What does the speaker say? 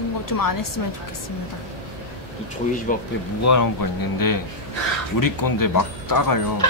거 좀 안 했으면 좋겠습니다. 저희 집 앞에 무화과나무가 있는데 우리 건데 막 따가요.